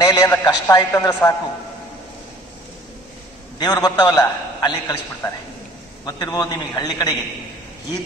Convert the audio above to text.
ಮನೆಯಲ್ಲಿ ಏನಾರ ಕಷ್ಟ ಆಯ್ತಂದ್ರೆ ಸಾಕು, ದೇವರು ಬರ್ತಾವಲ್ಲ ಅಲ್ಲಿ ಕಳಿಸ್ಬಿಡ್ತಾರೆ. ಗೊತ್ತಿರ್ಬೋದು ನಿಮಗೆ ಹಳ್ಳಿ ಕಡೆಗೆ. ಈ.